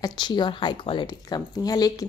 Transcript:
अच्छी और high quality company है, लेकिन।